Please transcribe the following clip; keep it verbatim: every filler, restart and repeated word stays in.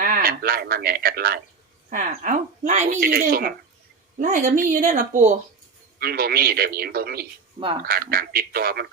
Add ไลน์มาแหน่ add ไลน์ ค่ะ เอ้าไล่มีอยู่เด้อค่ะไล่ก็มีอยู่เด้อล่ะปู่ มันบ่มีเดี๋ยวนี้มันบ่มี บ่ ขาดการติดต่อมัน